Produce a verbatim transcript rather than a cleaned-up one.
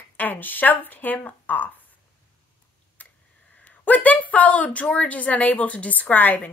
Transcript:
And shoved him off. What then followed, George is unable to describe in